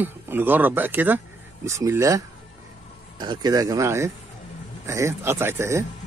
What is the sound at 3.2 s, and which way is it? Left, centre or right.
Speech, centre.